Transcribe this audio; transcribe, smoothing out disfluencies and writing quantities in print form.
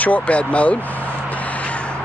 Short bed mode.